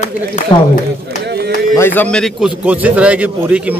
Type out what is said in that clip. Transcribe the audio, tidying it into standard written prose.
साहू। भाई साहब, मेरी कोशिश रहेगी पूरी कि।